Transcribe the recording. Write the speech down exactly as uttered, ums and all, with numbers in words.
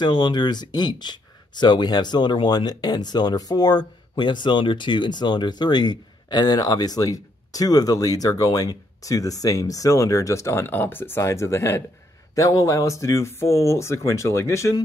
Cylinders each. So we have cylinder one and cylinder four, we have cylinder two and cylinder three, and then obviously two of the leads are going to the same cylinder, just on opposite sides of the head. That will allow us to do full sequential ignition.